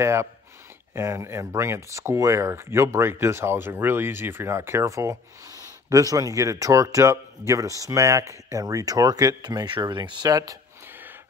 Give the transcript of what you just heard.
Tap and bring it square. You'll break this housing real easy if you're not careful. This one, you get it torqued up, give it a smack and retorque it to make sure everything's set.